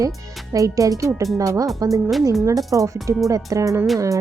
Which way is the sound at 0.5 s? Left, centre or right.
Right.